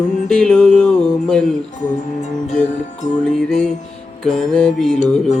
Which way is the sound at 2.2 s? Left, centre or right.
Left.